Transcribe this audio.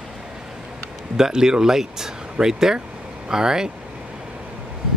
That little light right there. All right.